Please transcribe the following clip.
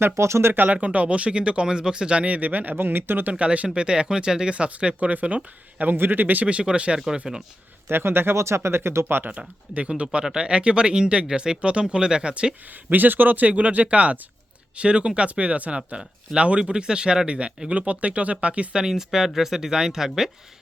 আপনার পছন্দের কালার কোনটা অবশ্যই কিন্তু কমেন্টস বক্সে জানিয়ে দেবেন এবং নিত্য নতুন কালেকশন পেতে এখনই চ্যানেলটিকে সাবস্ক্রাইব করে ফেলুন এবং ভিডিওটি বেশি বেশি করে শেয়ার করে ফেলুন। তো এখন দেখাবো হচ্ছে আপনাদেরকে দোপাটাটা। দেখুন দোপাটাটা একেবারে ইনটেক ড্রেস, এই প্রথম খুলে দেখাচ্ছি। বিশেষ করে হচ্ছে এগুলোর যে কাজ, সেরকম কাজ পেয়ে যাচ্ছেন আপনারা। লাহোরি বুটিক্সের সেরা ডিজাইন, এগুলো প্রত্যেকটা হচ্ছে পাকিস্তানি ইন্সপায়ার্ড ড্রেসের ডিজাইন থাকবে।